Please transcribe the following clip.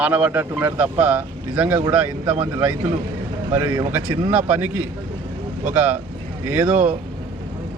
వానపడ్డట్టున్నాడు తప్ప నిజంగా కూడా ఎంతమంది రైతులు మరి ఒక చిన్న పనికి ఒక ఏదో.